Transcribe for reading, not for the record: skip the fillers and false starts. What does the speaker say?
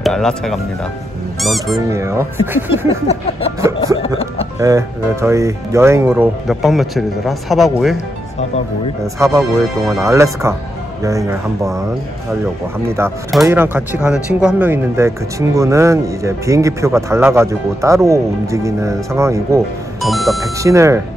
알래스카 갑니다. 넌 조용히 해요. 네, 저희 여행으로 몇 박 며칠이더라? 4박 5일? 4박 5일? 네, 4박 5일 동안 알래스카 여행을 한번 하려고 합니다. 저희랑 같이 가는 친구 한 명 있는데 그 친구는 이제 비행기표가 달라가지고 따로 움직이는 상황이고 전부 다 백신을